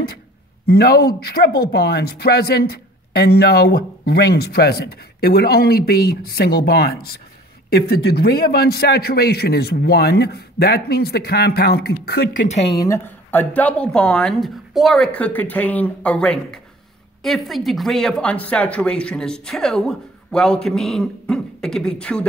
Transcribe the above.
No triple bonds present and no rings present. It would only be single bonds. If the degree of unsaturation is 1, that means the compound could contain a double bond or it could contain a ring. If the degree of unsaturation is 2, well, it could mean it could be two